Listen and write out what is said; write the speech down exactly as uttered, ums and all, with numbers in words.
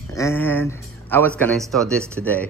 And I was gonna install this today.